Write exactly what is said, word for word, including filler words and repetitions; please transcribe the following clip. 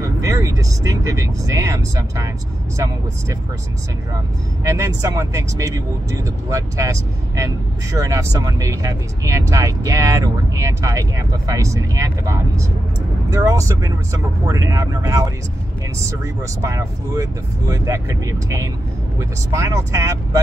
A very distinctive exam sometimes, someone with stiff person syndrome. And then someone thinks maybe we'll do the blood test, and sure enough, someone may have these anti-G A D or anti-amphiphysin antibodies. There have also been some reported abnormalities in cerebrospinal fluid, the fluid that could be obtained with a spinal tap, but